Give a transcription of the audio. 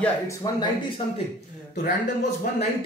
Yeah, it's 190 something. तो random was 190।